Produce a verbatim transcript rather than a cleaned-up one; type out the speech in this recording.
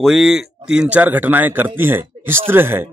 कोई तीन चार घटनाएं करती है, हिस्ट्री है।